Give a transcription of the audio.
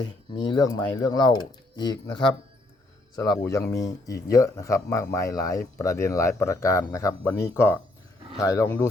มีเรื่องใหม่เรื่องเล่าอีกนะครับ สำหรับปู่ยังมีอีกเยอะนะครับ มากมายหลายประเด็นหลายประการนะครับ วันนี้ก็ ถ่ายลองดู